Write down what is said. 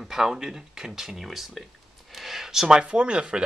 Compounded continuously. So my formula for